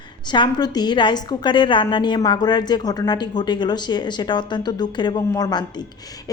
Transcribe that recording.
সম্প্রতি রাইস কুকারের রান্না নিয়ে মাগুরার যে ঘটনাটি ঘটে গেল সেটা অত্যন্ত দুঃখের এবং মর্মান্তিক।